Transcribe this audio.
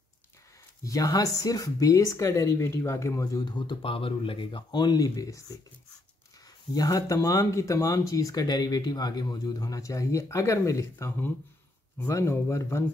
यहाँ सिर्फ बेस का डेरिवेटिव आगे मौजूद हो तो पावर रूल लगेगा, ओनली बेस। देखें यहाँ तमाम की तमाम चीज़ का डेरिवेटिव आगे मौजूद होना चाहिए। अगर मैं लिखता हूँ 1 ओवर 1।